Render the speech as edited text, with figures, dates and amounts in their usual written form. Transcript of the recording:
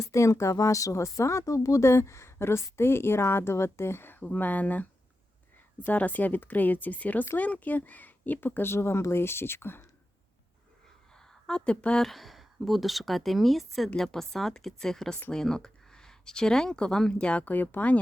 Частинка вашого саду буде рости і радувати в мене. Зараз я відкрию ці всі рослинки і покажу вам ближчечко. А тепер буду шукати місце для посадки цих рослинок. Щиренько вам дякую, пані.